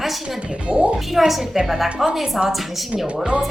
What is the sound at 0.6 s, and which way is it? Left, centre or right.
Speech, right.